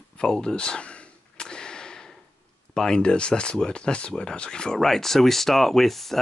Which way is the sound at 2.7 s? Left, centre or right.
Centre.